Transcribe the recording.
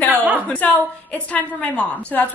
No. So it's time for my mom. So that's